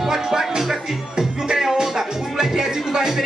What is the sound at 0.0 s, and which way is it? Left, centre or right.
Music, centre.